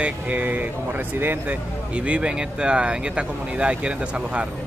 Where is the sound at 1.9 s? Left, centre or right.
Centre.